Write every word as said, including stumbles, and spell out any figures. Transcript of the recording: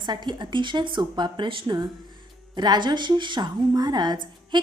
साठी अतिशय सोपा प्रश्न, राजर्षी शाहू महाराज हे.